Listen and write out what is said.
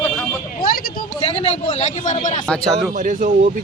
बोल की तू. नाही, बोला की बरोबर. हाँ, चालू. मरे सो वो भी.